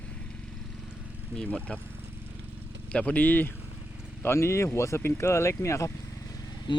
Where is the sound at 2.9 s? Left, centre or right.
Centre.